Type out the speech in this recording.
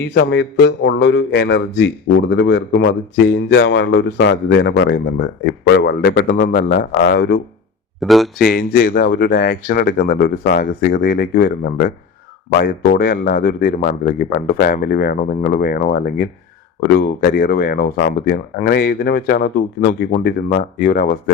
ഈ സമയത്ത് ഉള്ളൊരു എനർജി കൂടുതൽ പേർക്കും അത് ചേഞ്ച് ആവാനുള്ള ഒരു സാധ്യതേനെ പറയുന്നുണ്ട്. ഇപ്പോൾ വളരെ പെട്ടെന്നൊന്നല്ല, ആ ഒരു ഇത് ചേഞ്ച് ചെയ്ത് അവരൊരു ആക്ഷൻ എടുക്കുന്നുണ്ട്, ഒരു സാഹസികതയിലേക്ക് വരുന്നുണ്ട്. ഭയത്തോടെ അല്ലാതെ ഒരു തീരുമാനത്തിലേക്ക്. പണ്ട് ഫാമിലി വേണോ, നിങ്ങൾ വേണോ, അല്ലെങ്കിൽ ഒരു കരിയർ വേണോ, സാമ്പത്തികം, അങ്ങനെ ഏതിനെ വെച്ചാണോ തൂക്കി നോക്കിക്കൊണ്ടിരുന്ന ഈ ഒരു അവസ്ഥ.